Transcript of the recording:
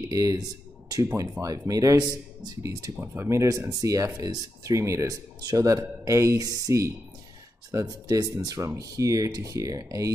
Is 2.5 meters, CD is 2.5 meters, and CF is 3 meters. Show that AC, so that's distance from here to here,